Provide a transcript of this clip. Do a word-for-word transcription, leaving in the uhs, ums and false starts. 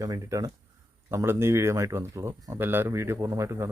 വേണ്ടിയിട്ടാണ് നമ്മളിന്ന് ഈ വീഡിയോ ആയിട്ട് വന്നിട്ടുള്ളത്. അപ്പോൾ എല്ലാവരും വീഡിയോ പൂർണ്ണമായിട്ടും കാണുക.